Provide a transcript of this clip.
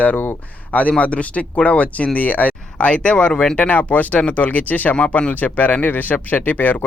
అది మా దృష్టికి కూడా వచ్చింది. అయితే వారు వెంటనే ఆ పోస్టర్ను తొలగించి క్షమాపణలు చెప్పారని రిషబ్ శెట్టి పేర్కొన్నారు.